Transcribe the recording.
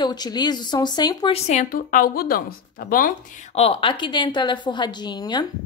Eu utilizo são 100% algodão, tá bom? Ó, aqui dentro ela é forradinha.